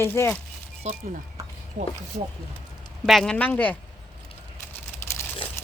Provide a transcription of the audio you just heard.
สิ สดอยู่นะหวบหวบอยู่ แบ่งกันบ้างเถอะ